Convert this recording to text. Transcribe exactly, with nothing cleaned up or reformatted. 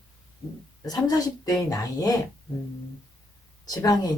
삼, 사십 대의 나이에 음, 지방에